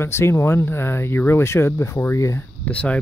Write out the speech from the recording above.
Haven't seen one, you really should before you decide.